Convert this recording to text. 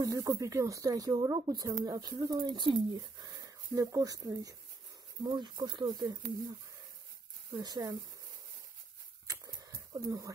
2 копійки 93-го року, це вони абсолютно не цінні. Вони можуть коштувати лише 1.